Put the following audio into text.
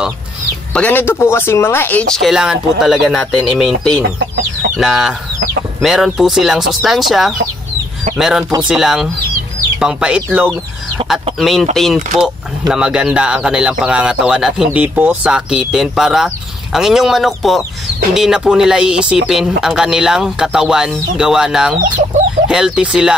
Pag ganito po kasing mga age, kailangan po talaga natin i-maintain na meron po silang sustansya, meron po silang pangpaitlog, at maintain po na maganda ang kanilang pangangatawan at hindi po sakitin para ang inyong manok po, hindi na po nila iisipin ang kanilang katawan gawa ng healthy sila.